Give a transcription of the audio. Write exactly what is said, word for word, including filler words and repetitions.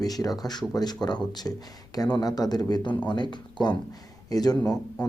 বেশি রাখার সুপারিশ করা হচ্ছে, কেননা তাদের বেতন অনেক কম। এজন্য।